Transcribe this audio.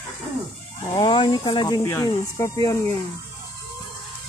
Oh, ini kalajengking, scorpion ya.